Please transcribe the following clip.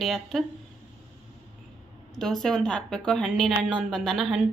ಆಯ್ತು. ದೋಸೆ ಒಂದು ಹಾಕಬೇಕು. ಹಣ್ಣಿನ ಹಣ್ಣು ಒಂದು ಬಂದಾನ, ಹಣ್ಣು.